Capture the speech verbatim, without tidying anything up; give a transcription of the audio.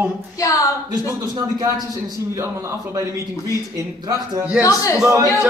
Ja. Dus boek nog snel die kaartjes en dan zien we jullie allemaal na afloop bij de meet and greet in Drachten. Dat is Yes, tot dan. Yo.